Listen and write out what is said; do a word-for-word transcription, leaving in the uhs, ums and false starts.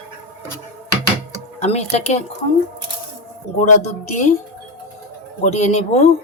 আমি এটাকে এখন গুঁড়া দুধ দিয়ে গড়িয়ে নেব।